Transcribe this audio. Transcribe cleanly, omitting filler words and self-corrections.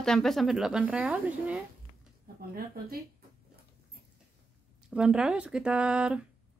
Tempe sampai 8 real di sini. 8 real berarti? 8 real ya sekitar.